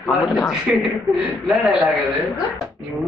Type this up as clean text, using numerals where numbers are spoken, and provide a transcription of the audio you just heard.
என்ன டைலாக் அது?